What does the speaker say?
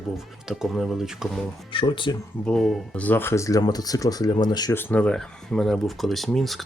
Був в такому невеличкому шоці, бо захист для мотоцикла — це для мене щось нове. У мене був колись Мінськ.